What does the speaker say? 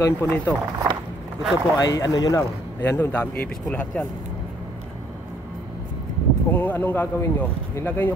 Gawin po nito. Ito po ay ano nyo lang. Ayan doon, dami ipis po lahat yan. Kung anong gagawin nyo, ilagay nyo.